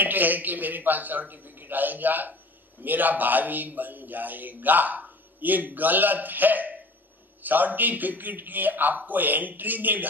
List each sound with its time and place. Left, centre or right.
0.0 s a man's voice: right